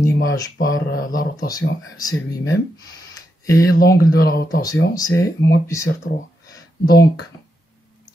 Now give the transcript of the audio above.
Image par la rotation R, c'est lui-même. Et l'angle de la rotation, c'est moins pi sur 3. Donc,